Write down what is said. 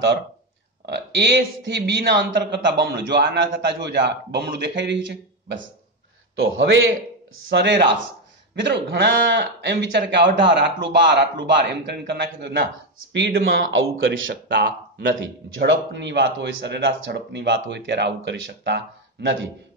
અંતર એ થી બી ના અંતર કરતા બમણું. જો આના કરતા જો આ બમણું દેખાઈ રહ્યું છે, બસ. તો હવે સરેરાશ મિત્રો, ઘણા એમ વિચારે કે 18 આટલું 12 આટલું 12 એમ કરીને કરી નાખે, તો ના, સ્પીડમાં આવું કરી શકતા નથી. ઝડપની વાત હોય, સરેરાશ ઝડપની વાત હોય ત્યારે આવું કરી શકતા નથી.